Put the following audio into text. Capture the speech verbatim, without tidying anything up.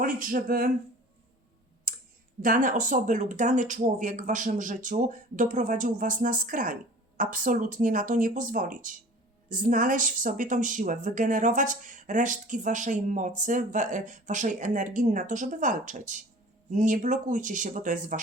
Żeby dane osoby lub dany człowiek w waszym życiu doprowadził was na skraj. Absolutnie na to nie pozwolić. Znaleźć w sobie tą siłę, wygenerować resztki waszej mocy, wa- waszej energii na to, żeby walczyć. Nie blokujcie się, bo to jest wasza.